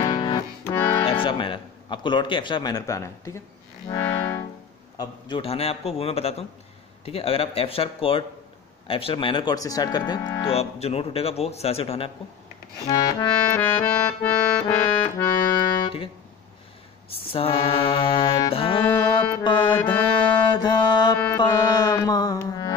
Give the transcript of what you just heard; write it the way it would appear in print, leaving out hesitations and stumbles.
F sharp minor, आपको लौट के F sharp minor पे आना है, ठीक है। अब जो उठाना है आपको वो मैं बताता हूँ, ठीक है। अगर आप F sharp chord, F sharp minor chord से स्टार्ट करते हैं तो आप जो नोट उठेगा वो सा से उठाना है आपको, ठीक है। सा धा पा धा धा पा मा।